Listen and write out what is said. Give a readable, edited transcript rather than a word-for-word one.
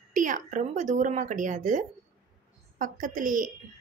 குட்டியாக, ரொம்ப தூரமாக கிடையாது, பக்கத்துலேயே.